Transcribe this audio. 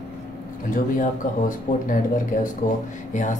जो भी आपका हॉटस्पॉट नेटवर्क है उसको यहाँ।